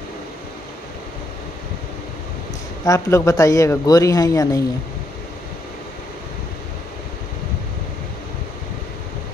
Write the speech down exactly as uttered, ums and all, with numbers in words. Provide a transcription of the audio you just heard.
आप लोग बताइएगा गोरी हैं या नहीं है।